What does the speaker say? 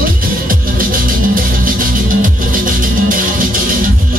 (no speech)